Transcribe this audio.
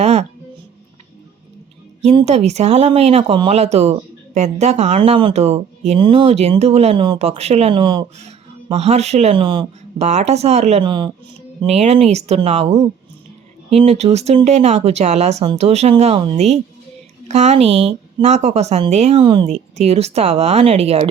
ఇంత విశాలమైన కొమ్మలతో, పెద్ద కాండంతో ఎన్నో జంతువులను, పక్షులను, మహర్షులను, బాటసారులను నీడను ఇస్తున్నావు. నిన్ను చూస్తుంటే నాకు చాలా సంతోషంగా ఉంది. కానీ నాకు ఒక సందేహం ఉంది, తీరుస్తావా అని అడిగాడు.